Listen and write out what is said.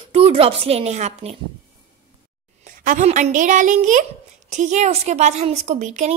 2 drops लेने हैं आपने। अब हम अंडे डालेंगे, ठीक है। उसके बाद हम इसको बीट करेंगे।